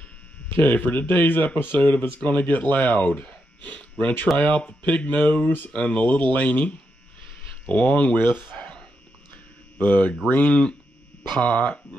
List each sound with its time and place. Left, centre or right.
0.5 s speech: left
1.8 s speech: left
3.1 s a sound: left
4.4 s speech: left
8.2 s speech: left
9.8 s speech: left